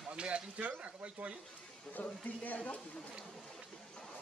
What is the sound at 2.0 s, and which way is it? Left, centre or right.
Speech, left.